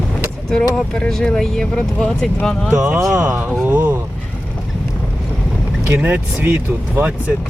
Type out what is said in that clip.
Ця дорога пережила Євро 2012. Та, о. Кінець світу. 20.